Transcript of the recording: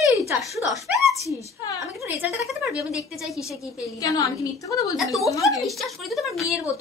410 পেয়েছিস? হ্যাঁ। আমাকে একটু রেজাল্টটা দেখাতে পারবি? আমি দেখতে চাই কিসে কি পেলি। কেন, আমি কি মিথ্যে কথা বলছি? না, তোকে আমি বিশ্বাস করি, তুই তো আমার মেয়ের মতো।